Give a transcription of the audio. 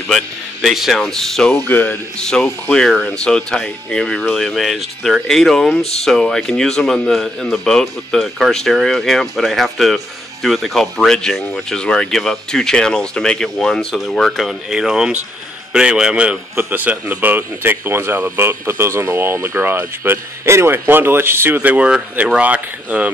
But they sound so good, so clear, and so tight. You're gonna be really amazed. They're 8 ohms, so I can use them in the boat with the car stereo amp, but I have to do what they call bridging, which is where I give up 2 channels to make it one, so they work on 8 ohms. But anyway, I'm going to put the set in the boat and take the ones out of the boat and put those on the wall in the garage. But anyway, wanted to let you see what they were. They rock.